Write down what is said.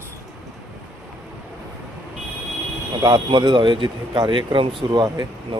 आता आतमध्ये जाऊया जिथे कार्यक्रम सुरू आहे.